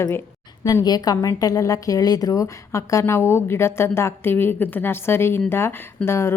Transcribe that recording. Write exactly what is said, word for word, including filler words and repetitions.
ನನಗೆ ಕಮೆಂಟಲ್ಲೆಲ್ಲ ಕೇಳಿದರು, ಅಕ್ಕ ನಾವು ಗಿಡ ತಂದು ಹಾಕ್ತೀವಿ ನರ್ಸರಿಯಿಂದ.